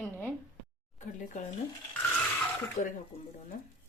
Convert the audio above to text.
ಎಣ್ಣೆ. ಕಡಲೆಕಾಳನ್ನು ಕುಕ್ಕರಿಗೆ ಹಾಕೊಂಡ್ಬಿಡೋಣ.